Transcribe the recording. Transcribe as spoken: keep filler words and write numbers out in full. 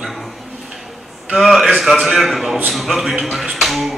და ეს გაძლიერდება აუცილებლად, მით უმეტეს თუ.